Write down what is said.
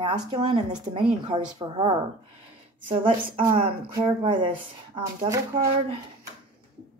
Masculine, and this Dominion card is for her. So let's clarify this Devil card.